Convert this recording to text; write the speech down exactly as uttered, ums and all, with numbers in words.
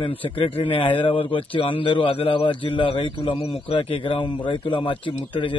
మేము సెక్రటరీని హైదరాబాద్కు వచ్చి అందరూ ఆదిలాబాద్ జిల్లా రైతులము, ముక్రాకి గ్రామం రైతులం వచ్చి ముట్టడి.